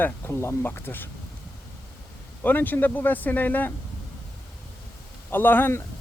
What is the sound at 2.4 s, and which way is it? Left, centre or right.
Speech, left.